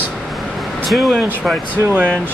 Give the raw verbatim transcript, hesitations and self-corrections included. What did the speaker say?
Two inch by two inch.